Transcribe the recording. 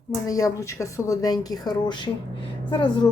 У мене яблучка солоденькі, хороші. Зараз зроблю.